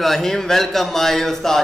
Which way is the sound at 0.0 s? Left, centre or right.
Centre.